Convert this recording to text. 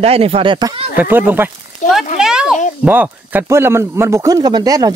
ໄດ້ນີ້ ຟ້າແດດ ໄປ ໄປເປີດເບິ່ງໄປ. ເປີດແລ້ວ. ບໍ່ ຄັນເປີດແລ້ວມັນບໍ່ຂຶ້ນ ຄັນມັນແດດແລ້ວ.